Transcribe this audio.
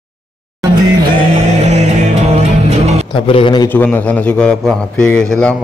তারপরে এখানে কিছুক্ষণ নাচানাচি করার পর হাঁপিয়ে গেছিলাম।